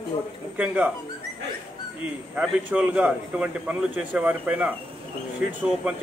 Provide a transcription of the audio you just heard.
ముఖ్యంగా ఈ హ్యాబిచువల్గా ఇటువంటి పనులు చేసేవారిపైన షీట్స్ ఓపెన్.